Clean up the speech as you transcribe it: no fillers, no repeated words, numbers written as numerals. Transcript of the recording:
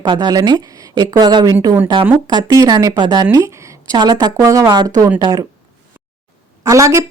పదాలనే ఎక్కువగా వింటూ ఉంటాము. కతీర్ అనే పదాన్ని చాలా తక్కువగా వాడుతూ ఉంటారు. అలాగే.